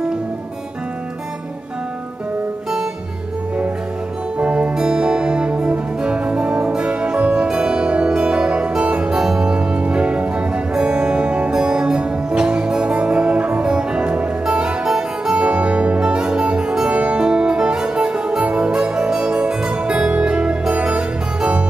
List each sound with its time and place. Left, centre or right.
4.4 s music: right